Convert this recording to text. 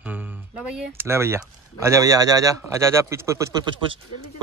लो भैया। ले भैया, आजा भैया, आजा आजा आजा आजा, pitch pitch pitch pitch pitch.